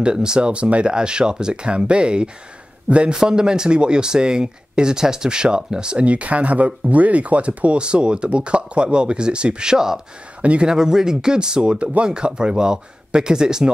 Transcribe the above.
It themselves and made it as sharp as it can be, then fundamentally what you're seeing is a test of sharpness, and you can have a really quite a poor sword that will cut quite well because it's super sharp, and you can have a really good sword that won't cut very well because it's not.